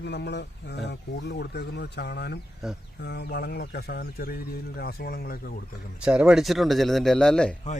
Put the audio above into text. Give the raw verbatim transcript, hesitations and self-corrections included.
നമ്മൾ കൂടുതൽ കൊടുത്തേക്കുന്നത് ചാണാനും ആ, വളങ്ങളൊക്കെ സാധാരണ ചെറിയ രീതിയിൽ രാസവളങ്ങളൊക്കെ കൊടുത്തേക്കുന്നത്. ചരവടിച്ചിട്ടുണ്ട് ചിലതിന്റെ എല്ലാം അല്ലേ? ആ.